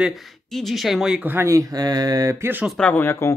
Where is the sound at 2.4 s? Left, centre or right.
Right.